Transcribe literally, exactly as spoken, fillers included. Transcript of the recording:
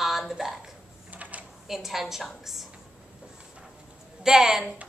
On the back in ten chunks. Then